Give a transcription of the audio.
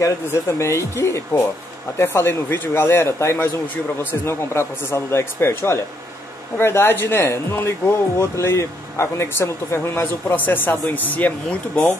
Quero dizer também aí que, pô, até falei no vídeo, galera, tá aí mais um motivo para vocês não comprar processador da Xpert. Olha, na verdade, né, não ligou o outro ali, a conexão Bluetooth é ruim, mas o processador em si é muito bom.